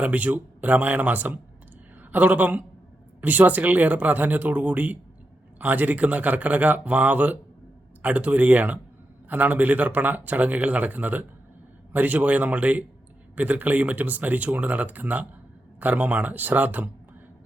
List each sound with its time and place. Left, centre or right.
0.0 s speech: right